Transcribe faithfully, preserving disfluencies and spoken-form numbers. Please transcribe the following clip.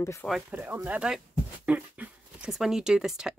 Before I put it on there though, because when you do this technique,